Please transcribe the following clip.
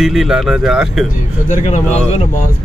लाना जा रहे हैं जी। फजर का नमाज हो, नमाज।